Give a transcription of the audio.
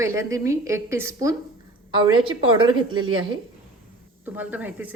पहिल्यांदा मी 1 टीस्पून आवळ्याची पावडर घेतलेली आहे. तुम्हाला तर माहितीच.